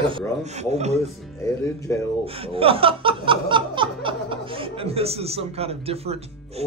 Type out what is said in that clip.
Drunk, homeless, and in jail. So. And this is some kind of different.